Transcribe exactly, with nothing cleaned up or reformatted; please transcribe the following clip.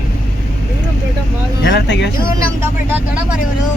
ಎಲ್ಲರ ತೆಗಿ. ಇವ್ರು ನಮ್ ದೊಡ್ಡ ದೊಡ್ಡಪ್ಪರು ಇವರು.